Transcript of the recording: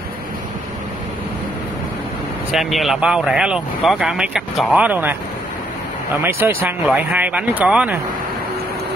Xem như là bao rẻ luôn, có cả máy cắt cỏ đâu nè, máy xới xăng loại hai bánh có nè.